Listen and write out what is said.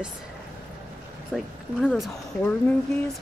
It's like one of those horror movies.